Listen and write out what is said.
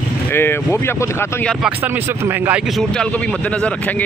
वो भी आपको दिखाता हूँ यार। पाकिस्तान में इस वक्त महंगाई की सूरत को भी मद्देनज़र रखेंगे।